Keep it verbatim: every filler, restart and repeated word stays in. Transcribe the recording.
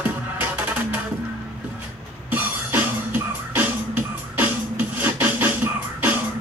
(no speech)